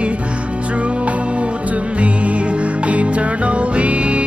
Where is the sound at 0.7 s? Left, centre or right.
Right.